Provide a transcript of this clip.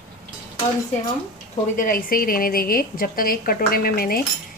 और इसे हम थोड़ी देर ऐसे ही रहने देंगे जब तक एक कटोरे में मैंने।